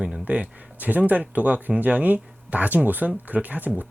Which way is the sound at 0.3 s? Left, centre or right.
Right.